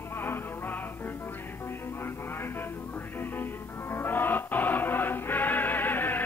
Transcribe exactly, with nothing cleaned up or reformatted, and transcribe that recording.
Around to bring me, my mind is free.